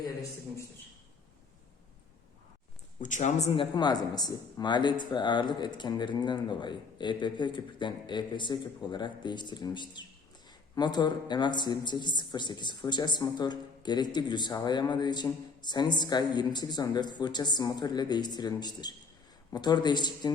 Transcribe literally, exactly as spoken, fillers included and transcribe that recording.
Yerleştirilmiştir. Uçağımızın yapı malzemesi maliyet ve ağırlık etkenlerinden dolayı E P P köpükten E P S köpük olarak değiştirilmiştir. Motor M A X yirmi sekiz sıfır sekiz fırçasız motor gerekli gücü sağlayamadığı için Sunny Sky yirmi sekiz on dört fırçasız motor ile değiştirilmiştir. Motor değişikliğinden